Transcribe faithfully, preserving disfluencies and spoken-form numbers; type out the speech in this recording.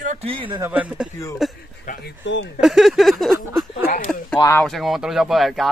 Di ini sampean video. Gak ngitung. Wow, sing ngomong terus apa?